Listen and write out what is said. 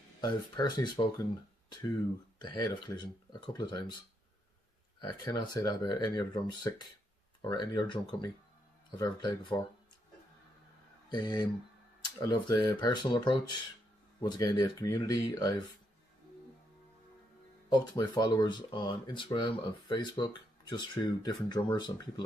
I've personally spoken to the head of Collision a couple of times. I cannot say that about any other Drumstick or any other drum company I've ever played before. I love the personal approach. Once again, the community. I've upped my followers on Instagram and Facebook just through different drummers and people.